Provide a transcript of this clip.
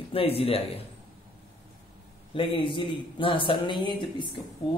इतना इजीली आ गया, लेकिन इजीली इतना आसान नहीं है। जब इसका पूरा।